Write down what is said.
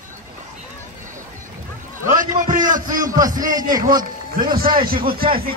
Давайте поприветствуем последних вот завершающих участников.